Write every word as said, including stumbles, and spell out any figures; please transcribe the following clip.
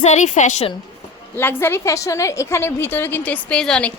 Luxury fashion, luxury ফ্যাশনের এখানে ভিতরে কিন্তু স্পেস অনেক।